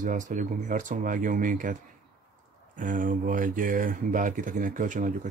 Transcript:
Azt, hogy a gumi arcon vágjon minket, vagy bárkit, akinek kölcsön adjuk a